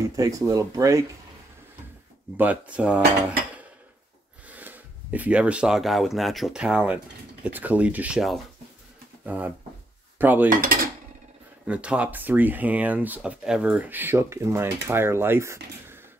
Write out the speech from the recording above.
He takes a little break, but if you ever saw a guy with natural talent, it's Khalid Jashell. Probably in the top 3 hands I've ever shook in my entire life.